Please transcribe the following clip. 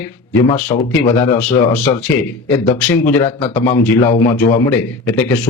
જેમાં સૌથી વધારે અસર છે એ દક્ષિણ ગુજરાતના તમામ જિલ્લાઓમાં જોવા મળે, એટલે કે.